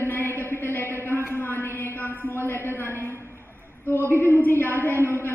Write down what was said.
करना है, capital letter कहाँ कहाँ आने हैं, कहाँ स्मॉल लेटर्स आने हैं। तो अभी भी मुझे याद है, मैं उनका।